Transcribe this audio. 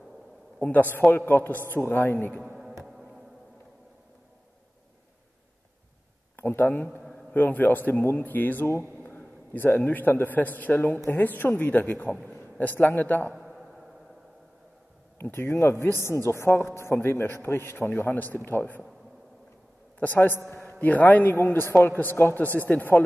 um das Volk Gottes zu reinigen. Und dann hören wir aus dem Mund Jesu diese ernüchternde Feststellung, er ist schon wiedergekommen, er ist lange da. Und die Jünger wissen sofort, von wem er spricht, von Johannes dem Täufer. Das heißt, die Reinigung des Volkes Gottes ist in vollem